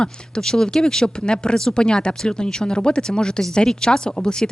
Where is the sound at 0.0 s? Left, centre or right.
Centre.